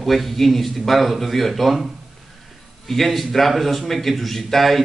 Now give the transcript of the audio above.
Που έχει γίνει στην πάροδο των 2 ετών, πηγαίνει στην τράπεζα, ας πούμε, και του ζητάει.